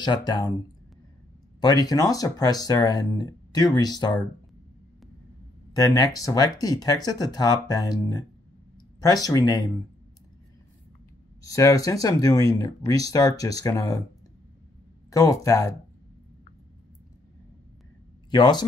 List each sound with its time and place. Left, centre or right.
0.0 s speech: centre
1.6 s speech: centre
5.7 s speech: centre
11.4 s speech: centre
15.0 s speech: centre
18.3 s speech: centre